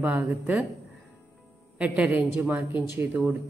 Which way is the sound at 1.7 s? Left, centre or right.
Centre.